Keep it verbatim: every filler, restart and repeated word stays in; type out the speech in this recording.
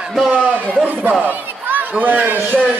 Noah Wurzbach. Numer sześć.